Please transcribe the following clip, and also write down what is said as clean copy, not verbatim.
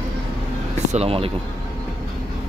আসসালামু আলাইকুম।